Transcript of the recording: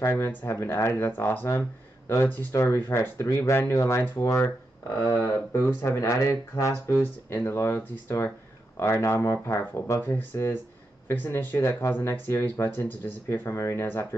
Fragments have been added. That's awesome. Loyalty store refreshed. 3 brand new Alliance War boosts have been added. Class boosts in the loyalty store are now more powerful. Bug fixes. Fix an issue that caused the next series button to disappear from arenas after.